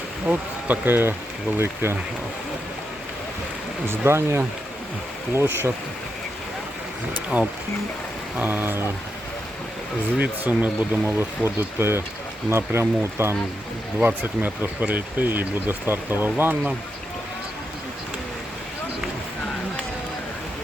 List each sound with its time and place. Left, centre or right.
0.3 s speech: right
1.5 s speech: right
3.8 s speech: right
5.3 s speech: right
7.3 s speech: right
8.4 s speech: right
10.2 s speech: right
11.4 s speech: right
14.2 s speech: right